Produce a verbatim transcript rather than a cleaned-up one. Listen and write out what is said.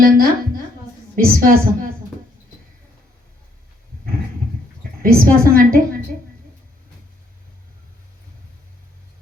మూలంగా విశ్వాసం. విశ్వాసం అంటే?